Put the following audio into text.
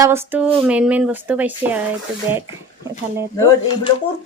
বস্তু, main main বস্তু পাইছে আৰু এইটো বেগ ইফালে। এইবিলাক।